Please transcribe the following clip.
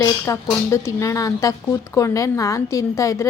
ಪ್ಲೇಟ್ಗೆ ಹಾಕ್ಕೊಂಡು ತಿನ್ನೋಣ ಅಂತ ಕೂತ್ಕೊಂಡೆ. ನಾನು ತಿಂತಾಯಿದ್ರೆ.